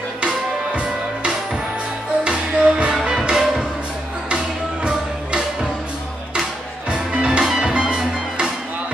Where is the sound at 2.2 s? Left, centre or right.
Right.